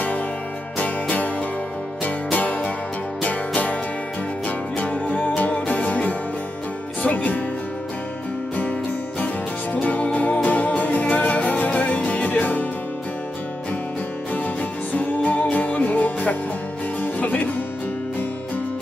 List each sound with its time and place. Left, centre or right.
0.7 s music: left
2.3 s music: left
5.1 s music: left
9.8 s music: left
15.0 s music: left